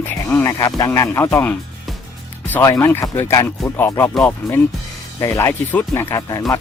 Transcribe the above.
แข็งนะครับ ดังนั้นเขาต้อง ซอยมันครับโดยการขุดออกรอบๆให้มัน ได้หลายที่สุดนะครับมา